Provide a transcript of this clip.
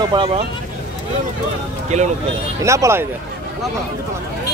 பழம் கிலோ 30. என்ன பழம் இது?